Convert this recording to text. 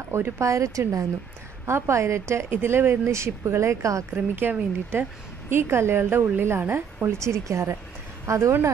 ഒരു പൈററ്റ് ഉണ്ടായിരുന്നു. ആ പൈററ്റ് ഇതിലെ വരുന്ന ഷിപ്പുകളെയൊക്കെ ആക്രമിക്കാൻ വേണ്ടിയിട്ട് ഈ കല്ലുകളുടെ ഉള്ളിലാണ് ഒളിച്ചിരിക്കാറ്. അതുകൊണ്ടാണ്.